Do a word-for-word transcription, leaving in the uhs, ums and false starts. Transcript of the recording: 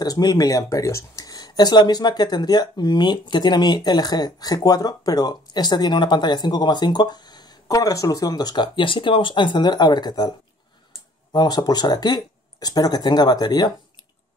tres mil miliamperios hora. Es la misma que tendría mi, que tiene mi L G G cuatro, pero esta tiene una pantalla cinco coma cinco con resolución dos K. Y así que vamos a encender a ver qué tal. Vamos a pulsar aquí. Espero que tenga batería.